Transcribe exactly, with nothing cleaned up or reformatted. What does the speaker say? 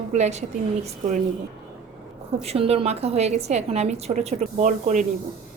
সবগুলো একসাথে মিক্স করে নিব। খুব সুন্দর মাখা হয়ে গেছে। এখন আমি ছোট ছোট বল করে নিব।